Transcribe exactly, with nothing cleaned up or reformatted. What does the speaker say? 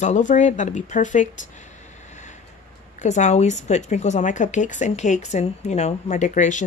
All over it. That'll be perfect, because I always put sprinkles on my cupcakes and cakes and, you know, my decorations.